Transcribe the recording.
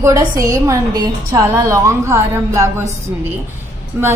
కూడా సేమ్ అండి, చాలా లాంగ్ హారం లాగా వస్తుంది.